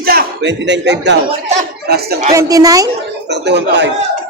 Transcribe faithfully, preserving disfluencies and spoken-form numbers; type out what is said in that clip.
twenty-nine five daw. Taas ng twenty-nine? thirty-one five.